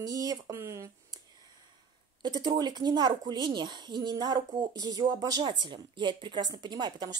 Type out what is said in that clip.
Этот ролик не на руку Лене и не на руку ее обожателям. Я это прекрасно понимаю, потому что